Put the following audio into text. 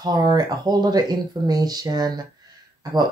A whole lot of information about.